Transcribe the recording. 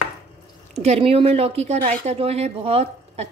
गर्मियों में लौकी का रायता जो है बहुत।